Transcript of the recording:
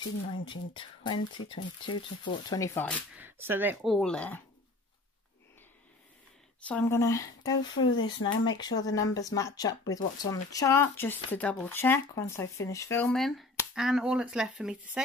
19, 20, 22, 24, 25. So they're all there. So I'm going to go through this now, make sure the numbers match up with what's on the chart, just to double check once I finish filming. And all that's left for me to say